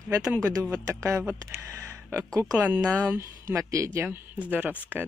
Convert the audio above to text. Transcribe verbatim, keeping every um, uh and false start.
В этом году вот такая вот кукла на мопеде. Здоровская.